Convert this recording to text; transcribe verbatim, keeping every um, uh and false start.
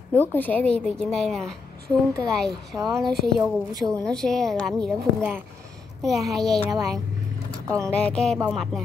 Nước nó sẽ đi từ trên đây nè xuống tới đây, sau đó nó sẽ vô cùng xương, nó sẽ làm gì đó phun ra, nó ra hai dây nè bạn. Còn đây cái bao mạch nè.